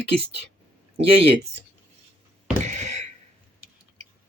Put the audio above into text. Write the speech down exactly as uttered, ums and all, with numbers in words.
Кількість яєць.